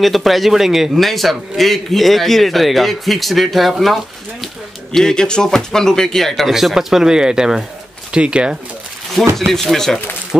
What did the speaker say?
तो प्राइस ही बढ़ेंगे? नहीं सर, एक ही रेट रहेगा, एक फिक्स रेट है अपना। ये 155 रुपए की आइटम है। 155 रुपए की आइटम है, ठीक है। फुल स्लीव्स में सर।